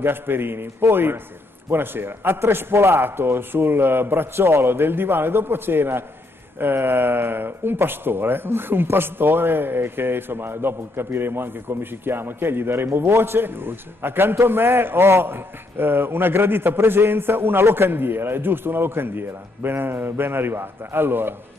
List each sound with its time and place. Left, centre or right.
0.0 s speech: right